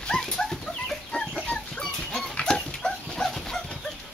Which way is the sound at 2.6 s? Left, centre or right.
Centre.